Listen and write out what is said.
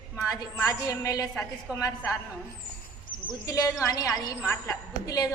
మాజీ ఎమ్మెల్యే సతీష్ కుమార్ సార్ను బుద్ధి లేదు అని బుద్ధి లేదు.